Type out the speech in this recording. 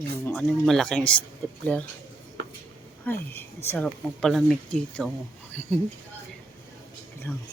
Yung ano, yung malaking stapler. Ay, ang sarap magpalamig dito. Lang.